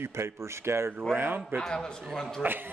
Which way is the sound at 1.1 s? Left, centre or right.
Right.